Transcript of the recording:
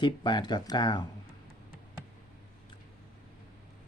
ที่8กับ9